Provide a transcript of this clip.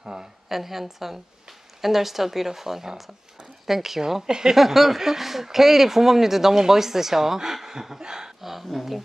And handsome. And they're still beautiful and handsome. Thank you. 케일리 부모님도 너무 멋있으셔. Thank.